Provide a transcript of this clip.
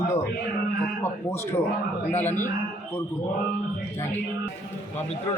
గొప్ప పోస్ట్లో ఉండాలని కోరుకుంటున్నాను. Thank you. మా మిత్రుడు.